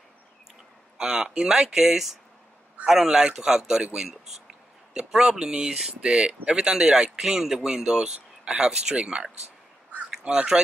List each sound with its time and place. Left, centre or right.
0.9 s speech: centre